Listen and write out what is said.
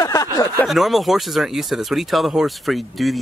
Normal horses aren't used to this. What do you tell the horse for you do these?